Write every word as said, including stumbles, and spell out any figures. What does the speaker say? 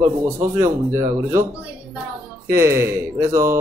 걸 보고 서술형 문제라 그러죠? 오케이. 그래서.